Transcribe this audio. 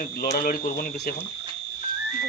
লড়ালড়ি করবো নি বেশি এখন।